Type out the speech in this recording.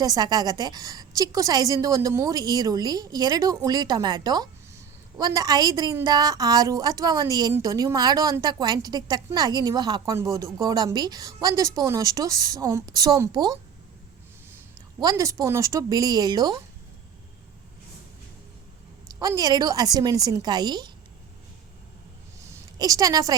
ಸಾಕಾಗತ್ತೆ. ಚಿಕ್ಕ ಸೈಜಿಂದು ಒಂದು 3 ಈರುಳ್ಳಿ, 2 ಹುಳಿ ಟೊಮ್ಯಾಟೊ, ಒಂದು 5ರಿಂದ 6 ಅಥವಾ ಒಂದು 8 ನೀವು ಮಾಡೋ ಅಂಥ ಕ್ವಾಂಟಿಟಿಗೆ ತಕ್ಕನಾಗಿ ನೀವು ಹಾಕ್ಕೊಳ್ಬೋದು. ಗೋಡಂಬಿ, 1 ಸ್ಪೂನಷ್ಟು ಸೋಂಪು, 1 ಸ್ಪೂನಷ್ಟು ಬಿಳಿ ಎಳ್ಳು, ಒಂದೆರಡು ಹಸಿಮೆಣಸಿನ್ಕಾಯಿ. ಇಷ್ಟನ್ನು ಫ್ರೈ.